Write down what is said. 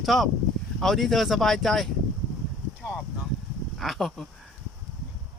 ชอบ เอาที่เธอสบายใจ ชอบเนาะ เอา